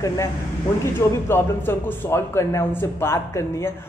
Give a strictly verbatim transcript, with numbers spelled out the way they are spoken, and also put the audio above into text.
करना है, उनकी जो भी प्रॉब्लम्स है उनको सॉल्व करना है, उनसे बात करनी है।